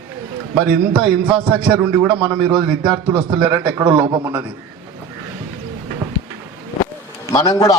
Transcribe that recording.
మరి ఇంత ఇన్ఫ్రాస్ట్రక్చర్ ఉండి కూడా మనం ఈరోజు విద్యార్థులు వస్తలేరంటే ఎక్కడో లోపం ఉన్నది. మనం కూడా.